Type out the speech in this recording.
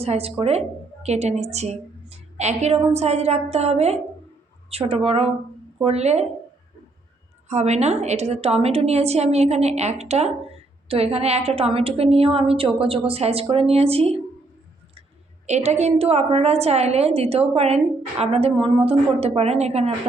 Size করে কেটে নিচ্ছি। একই রকম সাইজ রাখতে হবে, ছোট বড় করলে হবে না। এটাতে টমেটো নিয়েছি আমি এখানে একটা, তো এখানে একটা টমেটোকে নিয়েও আমি চৌকো চৌকো সাইজ করে নিয়েছি। এটা কিন্তু আপনারা চাইলে দিতেও পারেন, আপনাদের মন মতন করতে পারেন। এখানে আপনার।